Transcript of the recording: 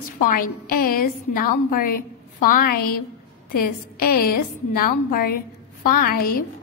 Point is number 5. This is number 5.